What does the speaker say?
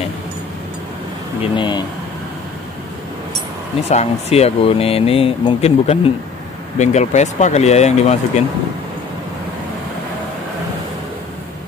Gini. Ini sanksi aku nih. Ini mungkin bukan bengkel Vespa kali ya yang dimasukin.